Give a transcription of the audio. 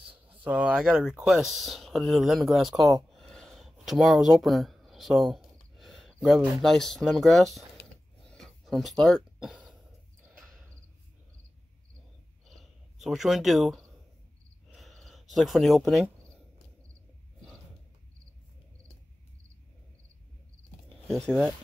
So I got a request how to do the lemongrass call. Tomorrow's opener. So grab a nice lemongrass from start. So what you want to do is look for the opening. You see that?